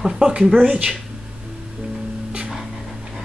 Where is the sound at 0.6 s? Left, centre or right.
Right.